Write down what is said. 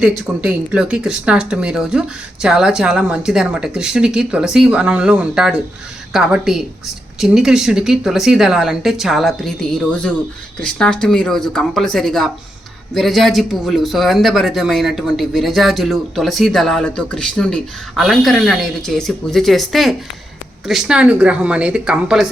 తెచ్చుకుంటే ఇంట్లోకి కృష్ణాష్టమి రోజు చాలా చాలా మంచిదనమాట. కృష్ణుడికి తులసి వనంలో ఉంటాడు కాబట్టి చిన్ని కృష్ణుడికి తులసి దళాలంటే చాలా ప్రీతి. ఈరోజు కృష్ణాష్టమి రోజు కంపల్సరిగా విరజాజి పువ్వులు, సుగంధభరితమైనటువంటి విరజాజులు, తులసి దళాలతో కృష్ణుడి అలంకరణ అనేది చేసి పూజ చేస్తే కృష్ణానుగ్రహం అనేది కంపల్సరీ.